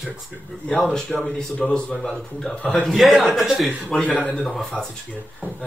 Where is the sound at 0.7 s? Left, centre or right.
Centre.